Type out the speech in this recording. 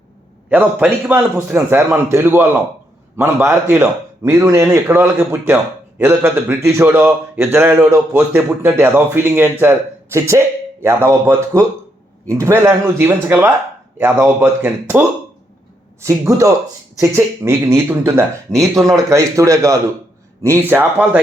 ఏదో పనికి మాలిన పుస్తకం సార్. మనం తెలుగు వాళ్ళం, మనం భారతీయులం, మీరు నేను ఎక్కడ వాళ్ళకి పుట్టాం. ఏదో పెద్ద బ్రిటిషోడో ఇజ్రాయలోడో పోస్తే పుట్టినట్టు ఏదో ఫీలింగ్ ఏంటి సార్? చిచ్చే యాదవ బతుకు. ఇంటి పేరు లేక నువ్వు జీవించగలవా? యాదవ బతుకని ఫు సిగ్గుతో చిచ్చే. మీకు నీతి ఉంటుందా? నీతి ఉన్నవాడు క్రైస్తవుడే కాదు. నీ శాపాలు.